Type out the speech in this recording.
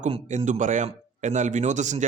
എന്തും പറയാം. എന്നാൽ വിനോദസഞ്ചാര.